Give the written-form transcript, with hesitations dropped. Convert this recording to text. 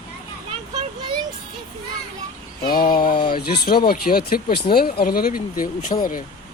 Ben korkmadım ki sesinden bile. Vay Cesur'a bak ya, tek başına arılara bindi. Uçan arı.